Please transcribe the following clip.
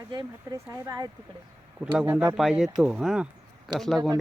अजय म्हात्रे साहेब आहेत तिकडे. कुठला गोंडा पाहिजे तो, हां, कसला गोंडा.